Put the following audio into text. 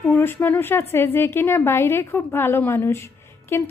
পুরুষ মানুষ আছে যে কিনা বাইরে খুব ভালো মানুষ, কিন্তু